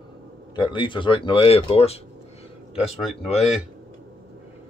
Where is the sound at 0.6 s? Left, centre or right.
Centre.